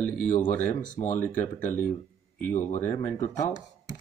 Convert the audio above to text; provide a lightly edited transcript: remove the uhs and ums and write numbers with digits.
E over m, small e capital E, E over m into tau.